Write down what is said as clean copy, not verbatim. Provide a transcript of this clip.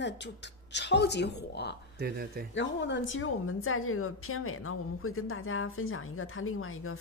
在就超级火。对对对。然后呢，其实我们在这个片尾呢，我们会跟大家分享一个他另外一个。